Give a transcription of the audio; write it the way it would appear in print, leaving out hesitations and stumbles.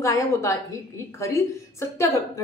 गायब होता. ही ही खरी सत्य.